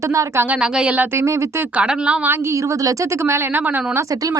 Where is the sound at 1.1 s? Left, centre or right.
Right.